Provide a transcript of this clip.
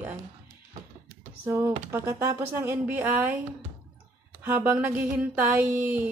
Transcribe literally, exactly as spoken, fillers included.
I. So, pagkatapos ng N B I, habang naghihintay.